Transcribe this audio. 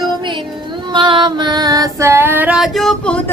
මම සෑරජු පුද.